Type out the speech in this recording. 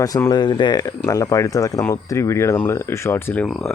പക്ഷേ നമ്മൾ ഇതിന്റെ നല്ല പഴുത്തതൊക്കെ നമ്മൾ ഒത്തിരി വീഡിയോകൾ നമ്മൾ ഷോർട്സിലും.